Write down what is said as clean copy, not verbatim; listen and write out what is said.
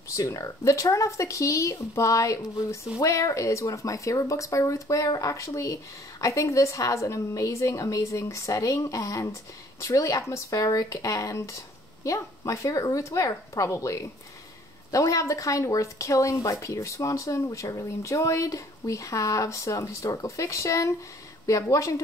Sooner. The Turn of the Key by Ruth Ware is one of my favorite books by Ruth Ware, actually. I think this has an amazing, amazing setting, and it's really atmospheric, and yeah, my favorite Ruth Ware, probably. Then we have The Kind Worth Killing by Peter Swanson, which I really enjoyed. We have some historical fiction. We have Washington